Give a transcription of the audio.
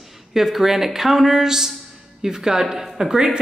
You have granite counters. You've got a great